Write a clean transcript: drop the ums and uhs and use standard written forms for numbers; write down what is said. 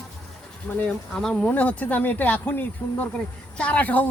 মানে আমার মনে হচ্ছে যে আমি এটা এখনই সুন্দর করে চারা সহ।